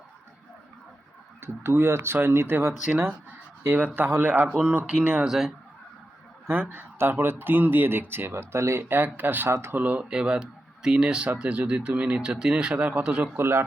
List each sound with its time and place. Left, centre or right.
1.4 s speech: right
5.2 s speech: centre
6.5 s speech: right
8.8 s speech: right
9.5 s speech: right
9.7 s speech: right
10.1 s speech: centre
12.3 s speech: centre
13.1 s speech: centre
13.3 s speech: right